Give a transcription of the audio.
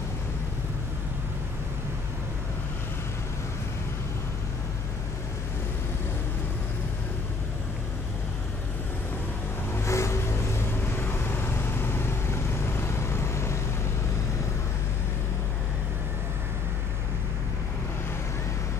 (no speech)